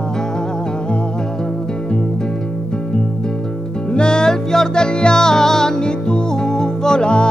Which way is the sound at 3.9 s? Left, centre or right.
Left.